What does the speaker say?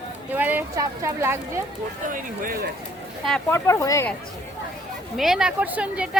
এবারে চাপ চাপ লাগছে। হ্যাঁ, পরপর হয়ে গেছে। মেন আকর্ষণ যেটা।